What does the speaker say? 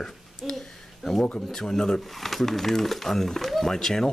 And welcome to another food review on my channel.